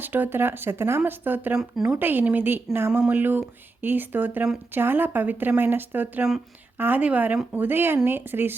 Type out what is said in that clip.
అష్టోత్తర శతనామ స్తోత్రం 108 నామములు. ఈ స్తోత్రం చాలా పవిత్రమైన స్తోత్రం. ఆదివారం ఉదయాన్నే శ్రీ